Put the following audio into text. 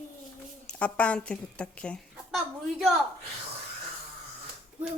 아빠한테 부탁해. 아빠 물 줘.